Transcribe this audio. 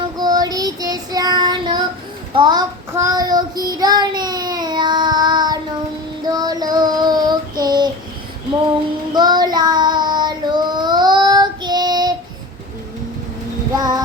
করিতে স্নান অক্ষয় কিরণে আনন্দ লোকে মঙ্গলালোকে।